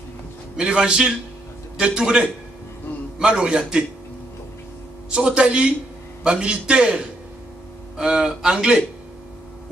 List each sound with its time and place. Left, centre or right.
0.6 s speech: centre
5.1 s a man's voice: centre
8.1 s speech: centre